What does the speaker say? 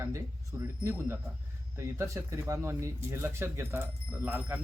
कांदे सुरळीत निघून जातात. तर इतर शेतकरी बांधवांनी हे लक्षात घेता लाल कांदे.